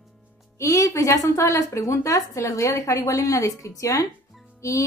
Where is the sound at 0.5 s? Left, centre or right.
Left.